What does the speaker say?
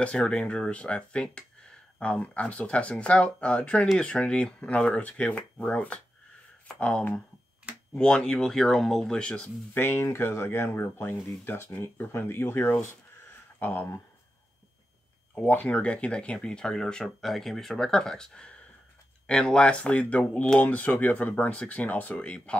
Destiny Hero Dangers, I think. I'm still testing this out. Trinity is Trinity, another OTK route. One Evil Hero, Malicious Bane, because again, we were playing the Destiny, we were playing the Evil Heroes. A Walking Raigeki that can't be targeted or can't be destroyed by card effects. And lastly, the Lone Dystopia for the Burn 16, also a pop.